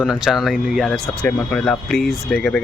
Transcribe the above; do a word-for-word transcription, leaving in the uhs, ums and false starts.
ನನ್ನ ಚಾನಲ್ ಇನ್ನೂ ಯಾರ್ಯಾರು ಸಬ್ಸ್ಕ್ರೈಬ್ ಮಾಡ್ಕೊಂಡಿಲ್ಲ, ಪ್ಲೀಸ್ ಬೇಗ ಬೇಗ.